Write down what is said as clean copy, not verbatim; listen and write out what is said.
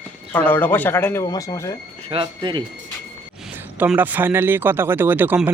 ওটা পয়সা কাটে নেবো মাসে মাসে। সব ফ্রি। তো আমরা ফাইনালি কথা কইতে কইতে কোম্পানি।